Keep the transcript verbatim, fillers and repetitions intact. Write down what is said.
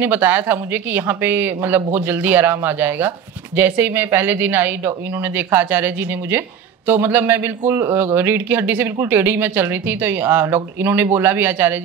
ने बताया था मुझे कि यहाँ पे मतलब बहुत जल्दी आराम आ जाएगा। जैसे ही मैं पहले दिन आई, इन्होंने देखा आचार्य जी ने मुझे, तो मतलब मैं बिल्कुल रीढ़ की हड्डी से बिल्कुल टेढ़ी मैं चल रही थी। तो डॉक्टर इन्होंने बोला भी आचार्य।